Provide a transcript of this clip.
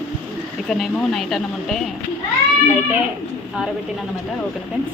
ఇక్కడనేమో నైట్ అన్నం ఉంటే అయితే ఆరబెట్టిన అనమాట. ఓకేనా ఫ్రెండ్స్.